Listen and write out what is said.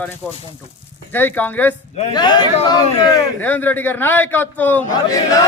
కోరుకుంటూ జై కాంగ్రెస్, రేవంత్ రెడ్డి గారి నాయకత్వం.